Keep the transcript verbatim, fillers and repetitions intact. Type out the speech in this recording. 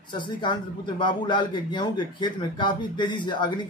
शशिकांत पुत्र बाबूलाल के गेहूं के खेत में काफी तेजी से अग्नि।